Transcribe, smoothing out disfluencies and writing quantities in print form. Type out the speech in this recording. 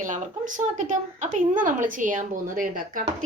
എല്ലാവർക്കും സ്വാഗതം. അപ്പോൾ ഇന്ന് നമ്മൾ ചെയ്യാൻ പോകുന്നത് കത്തി.